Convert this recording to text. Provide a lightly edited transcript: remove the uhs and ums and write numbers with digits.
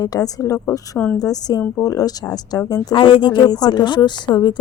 এটা ছিল খুব সুন্দর, সিম্পল ও সাজটাও কিন্তু। আর এদিকে ফটোশুট ছবি।